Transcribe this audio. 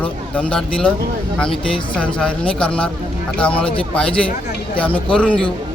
दमदाट दिलं. आम्ही ते सहनसहाय्य नाही करणार. आता आम्हाला जे पाहिजे ते आम्ही करून घेऊ.